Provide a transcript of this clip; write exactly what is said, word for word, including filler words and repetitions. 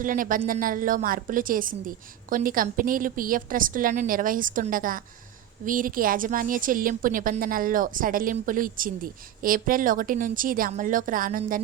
నిబంధనల్లో మార్పులు చేసింది. కొన్ని కంపెనీలు పీఎఫ్ ట్రస్టులను నిర్వహిస్తుండగా వీరికి యాజమాన్య చెల్లింపు నిబంధనల్లో సడలింపులు ఇచ్చింది. ఏప్రిల్ ఒకటి నుంచి ఇది అమల్లోకి రానుందని.